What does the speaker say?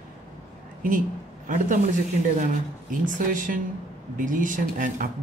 ഇനി അടുത്ത നമ്മൾ ചെക്ക് ചെയ്യേണ്ടതാണ് insertion, deletion and.